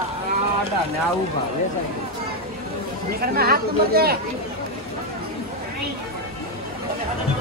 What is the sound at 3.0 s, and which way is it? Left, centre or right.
Chatter, right.